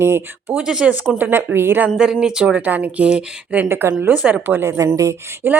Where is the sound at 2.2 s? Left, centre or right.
Centre.